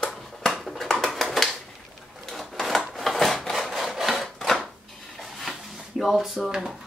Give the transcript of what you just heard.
You also